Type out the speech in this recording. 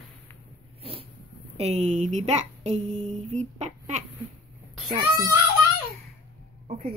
A V bat, A V bat bat. Jackson. Okay.